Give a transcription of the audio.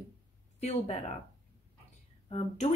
feel better. Doing